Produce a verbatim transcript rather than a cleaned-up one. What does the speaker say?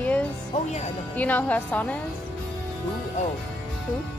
Is? Oh yeah, I know. Do you know who Hassan is? Who? Oh. Who?